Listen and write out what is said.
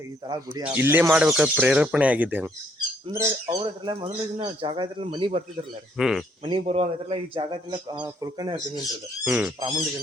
ಈ ತರ ಗುಡಿ. ಇಲ್ಲೇ ಮಾಡ್ಬೇಕಾದ್ರೆ ಪ್ರೇರೇಪಣೆ ಆಗಿದ್ದೆ ಹೆಂಗ್? ಅಂದ್ರೆ ಅವ್ರ ಇದ್ರಲ್ಲ ಮೊದಲು ಇದನ್ನ ಜಾಗ ಇದ್ರಲ್ಲ ಮನಿ ಬರ್ತಿದ್ರಲ್ಲ ರೀ. ಮನಿ ಬರುವಾಗ ಇದ್ರಲ್ಲ ಈ ಜಾಗ ಇದ್ರಲ್ಲ ಕುಲಕರ್ಣಿ ಅವ್ರ ಜಮೀನ್ ರೀ ಇದು. ಬ್ರಾಹ್ಮಣ.